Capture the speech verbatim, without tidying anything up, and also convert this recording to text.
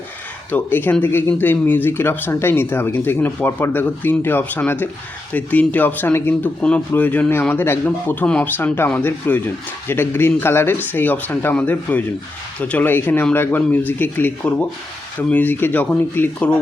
তো এখান থেকে কিন্তু এই মিউজিকের অপশানটাই নিতে হবে। কিন্তু এখানে পরপর দেখো তিনটে অপশান আছে। তো এই তিনটে অপশানে কিন্তু কোনো প্রয়োজন নেই আমাদের, একদম প্রথম অপশানটা আমাদের প্রয়োজন, যেটা গ্রিন কালারের, সেই অপশানটা আমাদের প্রয়োজন। তো চলো এখানে আমরা একবার মিউজিকে ক্লিক করব। তো মিউজিকে যখনই ক্লিক করব।